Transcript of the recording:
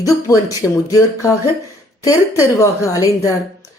இது போன்ற முதியோர்க்காக தெரு தெருவாக அலைந்தார்.